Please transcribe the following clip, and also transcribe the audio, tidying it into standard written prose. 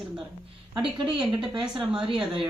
இருந்தாருங்க. அடிக்கடி என்கிட்ட பேசுகிற மாதிரி அதை.